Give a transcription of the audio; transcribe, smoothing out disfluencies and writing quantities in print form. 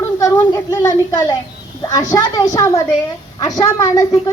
करून घेतलेला निकाल आहे. अशा देशामध्ये अशा मानसिक.